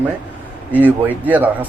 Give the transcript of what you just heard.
ఈ వైద్య రహస్యం.